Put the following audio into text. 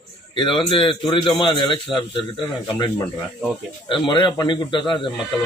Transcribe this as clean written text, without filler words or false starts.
இதை வந்து துரிதமாக அந்த எலெக்ஷன் ஆஃபீஸர்கிட்ட நான் கம்ப்ளைண்ட் பண்ணுறேன். ஓகே. அது முறையாக பண்ணி கொடுத்தா தான் அது மக்கள்.